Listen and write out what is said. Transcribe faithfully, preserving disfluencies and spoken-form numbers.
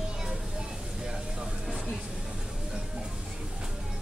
Excuse me.